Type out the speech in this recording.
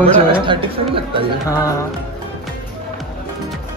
बड़ा एस्थेटिक सा नहीं लगता ये। हाँ।